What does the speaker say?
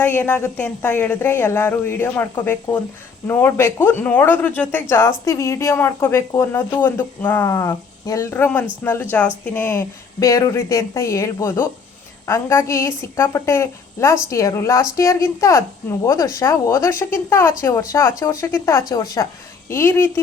ಏನಾಗುತ್ತೆ ಅಂತ ಹೇಳಿದ್ರೆ, ಎಲ್ಲರೂ ವೀಡಿಯೋ ಮಾಡ್ಕೋಬೇಕು ಅಂತ ನೋಡಬೇಕು, ನೋಡೋದ್ರ ಜೊತೆಗೆ ಜಾಸ್ತಿ ವೀಡಿಯೋ ಮಾಡ್ಕೋಬೇಕು ಅನ್ನೋದು ಒಂದು ಎಲ್ಲರ ಮನಸ್ಸಿನಲ್ಲೂ ಜಾಸ್ತಿನೇ ಬೇರೂರಿದೆ ಅಂತ ಹೇಳ್ಬೋದು. ಹಂಗಾಗಿ ಸಿಕ್ಕಾಪಟ್ಟೆ last year, last ಇಯರ್ಗಿಂತ ಹೋದ ವರ್ಷ, ಹೋದ ವರ್ಷಕ್ಕಿಂತ ಆಚೆ ವರ್ಷ, ಆಚೆ ವರ್ಷಕ್ಕಿಂತ ಆಚೆ ವರ್ಷ, ಈ ರೀತಿ.